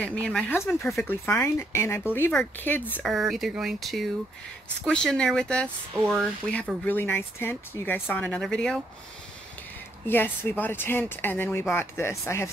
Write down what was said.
Me and my husband perfectly fine, and I believe our kids are either going to squish in there with us, or we have a really nice tent you guys saw in another video. Yes, we bought a tent and then we bought this. I have